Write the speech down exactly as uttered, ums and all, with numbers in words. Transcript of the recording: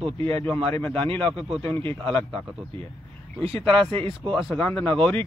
होती है, जो हमारे मैदानी इलाके के होते हैं उनकी एक अलग ताकत होती है। तो इसी तरह से इसको असगंध नागौरी।